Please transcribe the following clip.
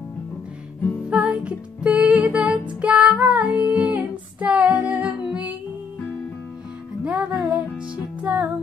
If I could be that guy instead of me, I never let you down.